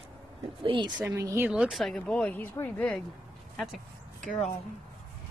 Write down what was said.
At least, I mean, he looks like a boy. He's pretty big. That's a girl.